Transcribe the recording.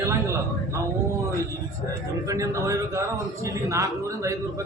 ನಿಲ್ಲಂಗಿಲ್ಲ ಅದು. ನಾವು ಈ ಜಮಖಂಡಿಯಿಂದ ಒಯ್ಬೇಕಾದ್ರೆ ಒಂದು ಚೀಲಿಗೆ 400ರಿಂದ 500 ರೂಪಾಯಿ.